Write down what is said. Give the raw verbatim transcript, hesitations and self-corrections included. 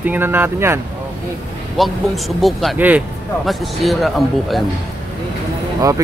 Tingnan natin yan. Okay. Huwag mong subukan. Okay. Masisira ang buhay mo. O,